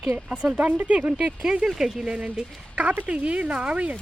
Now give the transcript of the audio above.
అసలు దొండ తీగుంటే కేజీలు కేజీలేనండి. కాకపోతే ఈ లావయ్యండి.